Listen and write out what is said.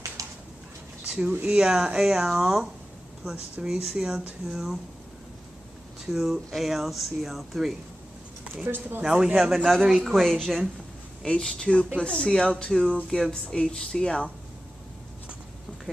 2Al plus 3Cl2, 2AlCl3. Okay. First of all, now we have another equation. H2 plus Cl2 gives HCl. Okay.